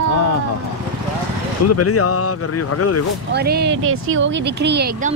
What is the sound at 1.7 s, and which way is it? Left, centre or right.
Speech, left.